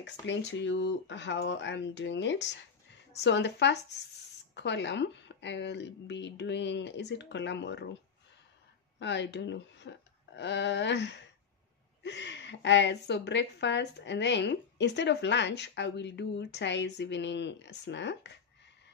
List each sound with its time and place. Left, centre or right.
0.0 s a woman's voice: left
9.0 s a woman's voice: left